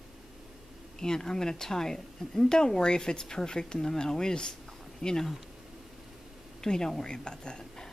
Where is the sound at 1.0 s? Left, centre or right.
Centre.